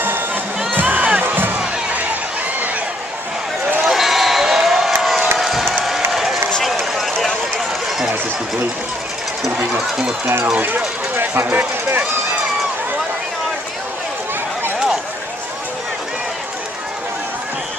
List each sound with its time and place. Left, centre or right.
0.0 s music: right
0.7 s crowd: right
3.8 s a sound: centre
6.1 s run: centre
7.2 s run: centre
10.2 s speech: right